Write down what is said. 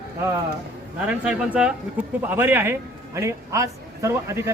नारायण साहेबांचा मी खूप खूप आभारी आहे आणि आज सर्व अधिकारी.